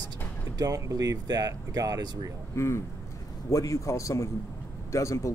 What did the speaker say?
Don't believe that God is real. What do you call someone who doesn't believe?